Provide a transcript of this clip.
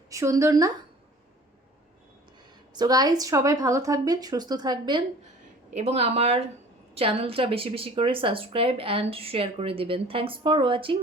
সুন্দর না? So guys, সবাই ভালো থাকবেন, সুস্থ থাকবেন এবং আমার চ্যানেলটা বেশি বেশি করে subscribe and share করে দিবেন। Thanks for watching.